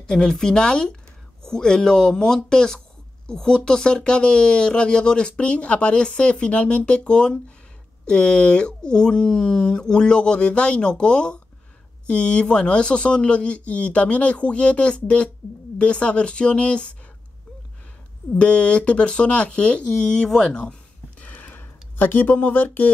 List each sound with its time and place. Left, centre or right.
0.0 s speech: centre
18.3 s speech: left
21.2 s a sound: left